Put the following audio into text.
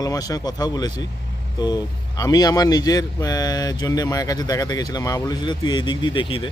মায়ের সঙ্গে কথাও বলেছি। তো আমি আমার নিজের জন্যে মায়ের কাছে দেখাতে গেছিলাম, মা বলেছিল তুই এই দিক দিয়ে দেখিয়ে দে।